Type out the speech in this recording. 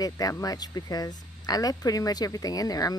It that much because I left pretty much everything in there.